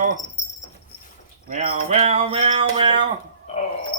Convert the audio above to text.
แววแววแววแวว